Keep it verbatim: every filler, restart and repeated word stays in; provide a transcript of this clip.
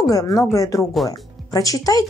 Многое-многое другое. Прочитайте.